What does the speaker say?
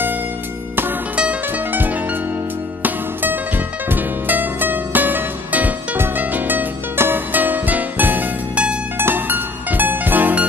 (no speech)